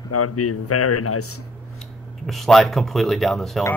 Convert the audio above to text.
That would be very nice. Just slide completely down this hill.